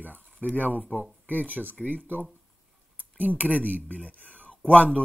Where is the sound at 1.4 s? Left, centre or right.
Right.